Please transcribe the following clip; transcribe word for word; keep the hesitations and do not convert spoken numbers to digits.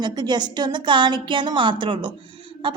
നിങ്ങൾക്ക് ജസ്റ്റ് ഒന്ന് കാണിക്കാമെന്ന് മാത്രമേ ഉള്ളൂ. അപ്പോൾ.